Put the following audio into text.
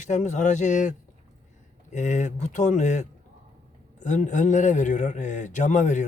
Arkadaşlarımız aracı buton önlere veriyorlar, cama veriyor.